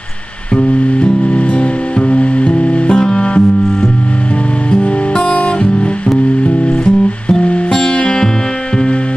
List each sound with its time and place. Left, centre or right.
0.6 s music: left
2.9 s music: left
4.6 s music: left
6.8 s music: left